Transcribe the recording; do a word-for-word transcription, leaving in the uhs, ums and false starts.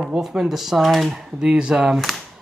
Wolfman to sign these um,